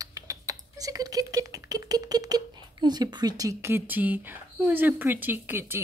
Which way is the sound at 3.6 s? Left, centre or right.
Right.